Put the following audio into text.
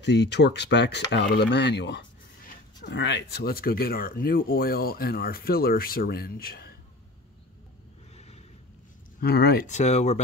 The torque specs out of the manual. All right, so let's go get our new oil and our filler syringe. All right, so we're back.